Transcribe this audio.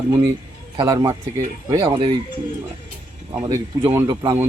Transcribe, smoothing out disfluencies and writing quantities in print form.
মুনি খেলার মাঠ থেকে হয়ে আমাদের পুজো মণ্ডপ প্রাঙ্গণ।